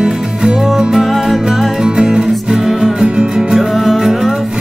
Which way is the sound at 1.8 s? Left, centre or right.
Centre.